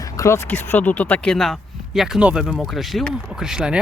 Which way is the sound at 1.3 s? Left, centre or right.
Centre.